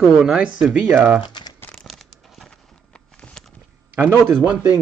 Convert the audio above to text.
Nice Sevilla. I noticed one thing.